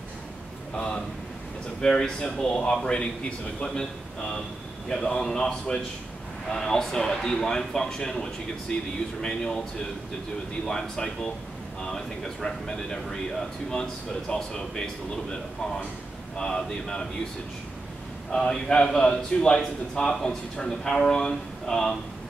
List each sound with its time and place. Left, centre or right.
0.7 s a man's voice: left
2.6 s a man's voice: centre
4.8 s a man's voice: centre
10.7 s a man's voice: centre
16.3 s a man's voice: centre
18.3 s a man's voice: centre